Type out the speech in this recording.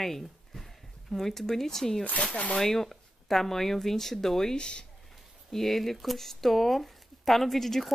Aí, muito bonitinho. É tamanho 22. E ele custou... Tá no vídeo de